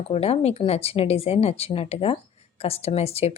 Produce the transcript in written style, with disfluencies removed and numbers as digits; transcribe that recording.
కూడా మీకు నచ్చిన డిజైన్ నచ్చినట్టుగా కస్టమైజ్.